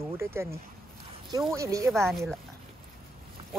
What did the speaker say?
๋วเด้อจ้ะนี่ จิ๋วอีหลีว่านี่ล่ะ